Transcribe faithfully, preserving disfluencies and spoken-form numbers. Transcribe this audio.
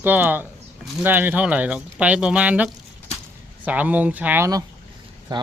ก็ได้ไม่เท่าไหร่หรอกไปประมาณสัก สามโมงเช้าเนาะ